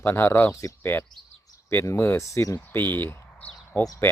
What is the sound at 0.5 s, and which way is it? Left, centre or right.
Speech, left.